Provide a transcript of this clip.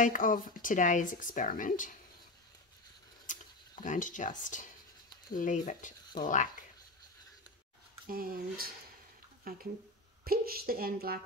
Sake of today's experiment, I'm going to just leave it black. And I can pinch the end like